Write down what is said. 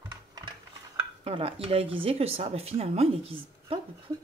Voilà, il a aiguisé que ça. Ben, finalement, il aiguise pas beaucoup.